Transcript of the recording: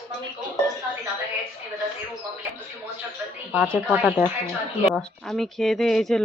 বাজে কটা দেখো, 10। আমি খেয়ে দিয়ে এই যে।